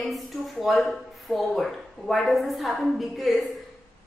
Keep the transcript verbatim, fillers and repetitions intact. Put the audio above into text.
Tends to fall forward. Why does this happen? Because